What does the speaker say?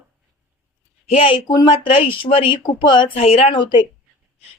हे ऐकून मात्र ईश्वरी खूपच हैराण होते.